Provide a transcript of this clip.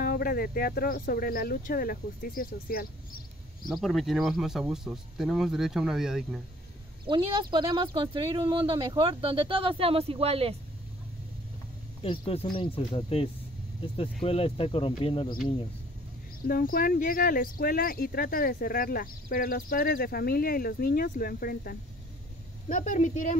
Obra de teatro sobre la lucha de la justicia social. No permitiremos más abusos. Tenemos derecho a una vida digna. Unidos podemos construir un mundo mejor donde todos seamos iguales. Esto es una insensatez. Esta escuela está corrompiendo a los niños. Don Juan llega a la escuela y trata de cerrarla, pero los padres de familia y los niños lo enfrentan. No permitiremos.